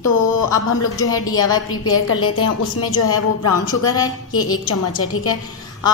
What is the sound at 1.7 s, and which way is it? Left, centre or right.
A woman's voice, left.